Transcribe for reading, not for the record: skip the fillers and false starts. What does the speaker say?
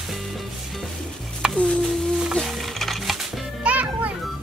That one.